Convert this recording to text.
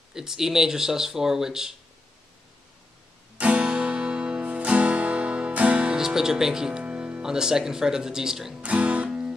It's E major sus4, which you just put your pinky on the second fret of the D string.